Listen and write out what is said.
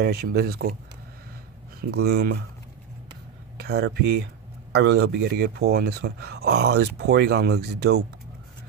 Generation Business School. Gloom. Caterpie. I really hope you get a good pull on this one. Oh, this Porygon looks dope.